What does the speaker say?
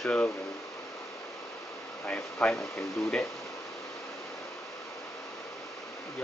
Sure, when I have time I can do that.